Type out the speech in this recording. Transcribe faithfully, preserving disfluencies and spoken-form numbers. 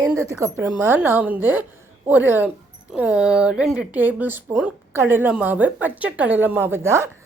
சேர்ந்ததுக்கப்புறமா நான் வந்து ஒரு ரெண்டு டேபிள் ஸ்பூன் கடலை மாவு, பச்சை கடலை மாவு தான்.